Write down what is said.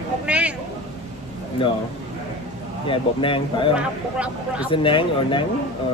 Bột năng. No. Yeah, bột năng phải không? Bột lọc, bột lọc, bột lọc. Is it nang or nang? Or